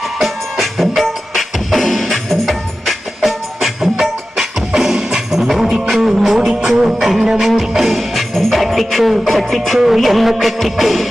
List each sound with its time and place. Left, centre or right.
0.2 s music: centre